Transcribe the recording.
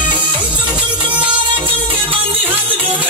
चम चम चम चम मारे चमके बांधी हाथ।